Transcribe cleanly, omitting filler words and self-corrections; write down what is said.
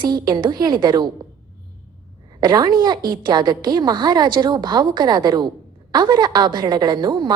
ಎಂದು ಹೇಳಿದರು. ರಾಣಿಯ ಈ ತ್ಯಾಗಕ್ಕೆ ಮಹಾರಾಜರು ಭಾವುಕರಾದರು. ಅವರ ಆಭರಣಗಳನ್ನು.